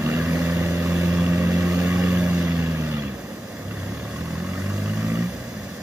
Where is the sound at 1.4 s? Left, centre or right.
Right.